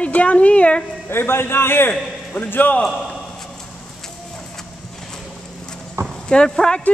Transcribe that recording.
Down here. Everybody down here on the job. Gotta practice.